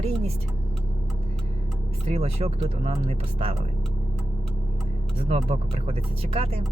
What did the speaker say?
Аварійність. Стрілочок тут нам не поставили. З одного боку приходиться чекати.